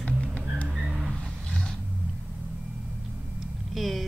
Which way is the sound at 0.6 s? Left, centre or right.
Centre.